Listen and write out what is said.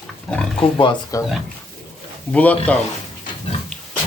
Ковбаска була там.